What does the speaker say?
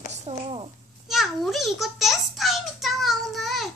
있어. 야, 우리 이거 댄스 타임 있잖아, 오늘.